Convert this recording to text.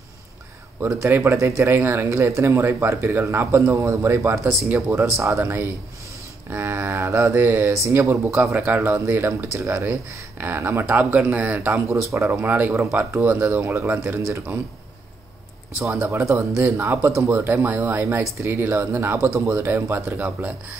ஒரு திரைப்படத்தை திரையரங்கில் எத்தனை முறை பார்ப்பீர்கள்? 49 முறை பார்த்த சிங்கப்பூரர் சாதனை. அதாவது Singapore book of ரெக்கார்டில் வந்து இடம் பிடிச்சிருக்காரு. நம்ம டாப் கன் டாம் குரூஸ் படம் ரொம்ப நாளைக்கு அப்புறம் பார்ட் 2 வந்தது உங்களுக்கெல்லாம் தெரிஞ்சிருக்கும். ஸோ அந்த படத்தை வந்து 49 டைம் ஐமேக்ஸ் 3Dயில் வந்து 49 டைம் பார்த்துருக்காப்புல.